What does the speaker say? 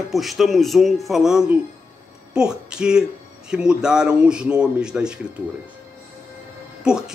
Postamos um falando por que mudaram os nomes das Escrituras. Por